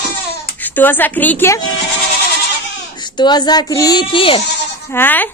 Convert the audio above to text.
Что за крики? Что за крики? А?